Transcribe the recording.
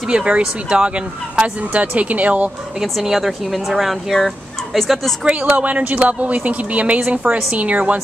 To be a very sweet dog and hasn't taken ill against any other humans around here. He's got this great low energy level. We think he'd be amazing for a senior once.